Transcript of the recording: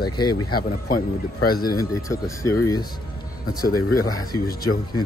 Like, hey, we have an appointment with the president. They took us serious until they realized he was joking.